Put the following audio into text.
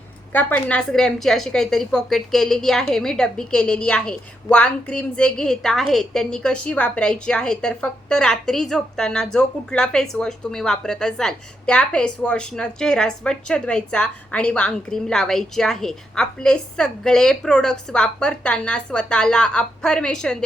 का 50 ग्रॅमची अशी काहीतरी पॉकेट केलेली आहे, मी डब्बी केलेली आहे. वांग क्रीम जे घेत आहेत त्यांनी कशी वापरायची आहे, तर फक्त रात्री झोपताना जो कुठला फेसवॉश तुम्ही वापरत असाल त्या फेसवॉशनं चेहरा स्वच्छ धुवायचा आणि वांग क्रीम लावायची आहे. आपले सगळे प्रोडक्ट्स वापरताना स्वतःला अफर्मेशन.